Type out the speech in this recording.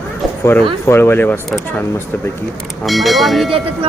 फळवाले बसतात छान मस्तपैकी. आंबे पण आहेत.